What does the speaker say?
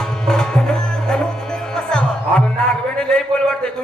बसावं. अगं नागवेने लई बोल वाटते.